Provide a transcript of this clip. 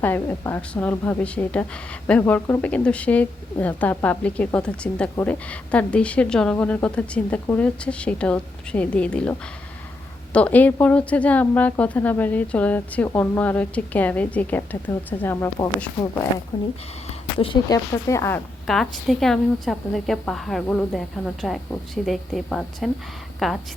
পার্সোনালভাবে সে এটা ব্যবহার করবে, কিন্তু সে তার পাবলিকের কথা চিন্তা করে, তার দেশের জনগণের কথা চিন্তা করে হচ্ছে সেটাও সে দিয়ে দিল। তো এরপর হচ্ছে যে আমরা কথা না বাড়িয়ে চলে যাচ্ছি অন্য আরও একটি ক্যাবে, যে ক্যাবটাতে হচ্ছে যে আমরা প্রবেশ করব এখনই। তো সেই ক্যাবটাতে আর কাছ থেকে আমি হচ্ছে আপনাদেরকে পাহাড়গুলো দেখানো ট্রাই করছি, দেখতেই পাচ্ছেন কাছ।